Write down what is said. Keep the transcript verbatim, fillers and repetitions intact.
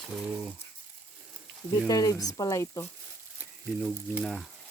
So, Bitter leaves pala ito. Hinog na.